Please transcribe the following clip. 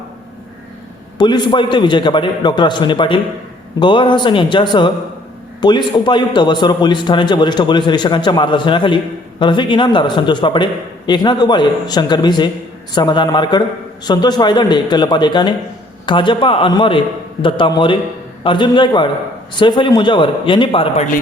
Police उपायुक्त विजय Kabade, doctor Ashwini Patil, Gauhar Hasan यांच्यासह police उपायुक्त व सर्व पोलीस ठाण्याच्या वरिष्ठ पोलीस निरीक्षकांच्या मार्गदर्शनाखाली रफिक इनामदार, संतोष पापडे, एकनाथ उबाळे, शंकर भिसे, समाधान मारकड, संतोष वायदंडे, कल्पा देकाने, खाजप्पा अनमोरे, दत्ता मोरे, अर्जुन गायकवाड, सैफ अली मुजावर यांनी पार पाडली.